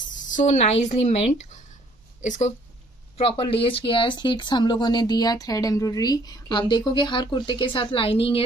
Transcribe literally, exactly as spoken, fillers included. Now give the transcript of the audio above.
So nicely meant. इसको proper less किया है, स्लिट्स हम लोगों ने दिया है, थ्रेड एम्ब्रॉयडरी। आप देखोगे हर कुर्ते के साथ लाइनिंग है।